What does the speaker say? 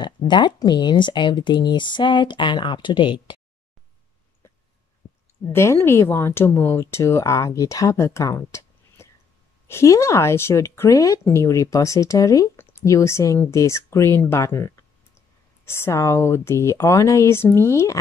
That means everything is set and up to date. Then we want to move to our GitHub account. Here I should create new repository using this green button. So the owner is me.